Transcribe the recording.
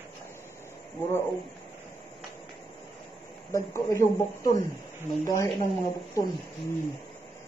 Mura og dagko na yung bukton, nanggahi ng mga bukton.